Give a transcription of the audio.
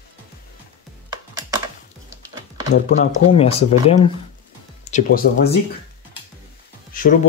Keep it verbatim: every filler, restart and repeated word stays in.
Dar până acum, ia să vedem ce pot să vă zic. Șurubul.